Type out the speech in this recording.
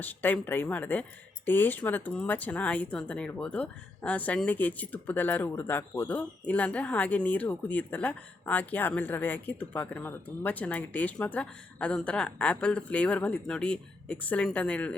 First time try ಮಾಡಿದೆ. Taste ಮಾತ್ರ ತುಂಬ ಚೆನ್ನಾಗಿತ್ತು ಅಂತಲೇ ಹೇಳ್ಬೋದು. ಸಣ್ಣಗೆ ಹೆಚ್ಚಿ ತುಪ್ಪದಲ್ಲಾರು ಹುರಿದಾಕ್ಬೋದು, ಇಲ್ಲಾಂದರೆ ಹಾಗೆ ನೀರು ಕುದಿಯುತ್ತಲ್ಲ ಹಾಕಿ ಆಮೇಲೆ ರವೆ ಹಾಕಿ ತುಪ್ಪ ಹಾಕಿದ್ರೆ ಮಾತ್ರ ತುಂಬ ಚೆನ್ನಾಗಿ ಟೇಸ್ಟ್ ಮಾತ್ರ ಅದೊಂಥರ ಆ್ಯಪಲ್ದು ಫ್ಲೇವರ್ ಬಂದಿತ್ತು ನೋಡಿ, ಎಕ್ಸಲೆಂಟ್ ಅಂತ.